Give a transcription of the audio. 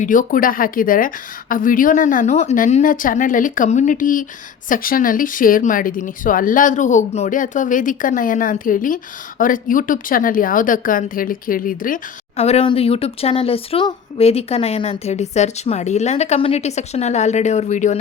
Video ಕೂಡ ಹಾಕಿದ್ದಾರೆ. ಆ ವಿಡಿಯೋನ ನಾನು ನನ್ನ ಚಾನಲಲ್ಲಿ ಕಮ್ಯುನಿಟಿ ಸೆಕ್ಷನಲ್ಲಿ ಶೇರ್ ಮಾಡಿದ್ದೀನಿ. ಸೊ ಅಲ್ಲಾದರೂ ಹೋಗಿ ನೋಡಿ, ಅಥವಾ ವೇದಿಕಾ ನಯನ ಅಂತ ಹೇಳಿ ಅವರ ಯೂಟ್ಯೂಬ್ ಚಾನಲ್ ಯಾವುದಕ್ಕ ಅಂತ ಹೇಳಿ ಕೇಳಿದ್ರಿ. ಅವರ ಒಂದು ಯೂಟ್ಯೂಬ್ ಚಾನಲ್ ಹೆಸರು ವೇದಿಕಾ ನಯನ ಅಂತ ಹೇಳಿ ಸರ್ಚ್ ಮಾಡಿ. ಇಲ್ಲಾಂದರೆ ಕಮ್ಯುನಿಟಿ ಸೆಕ್ಷನಲ್ಲಿ ಆಲ್ರೆಡಿ ಅವ್ರ ವಿಡಿಯೋನ.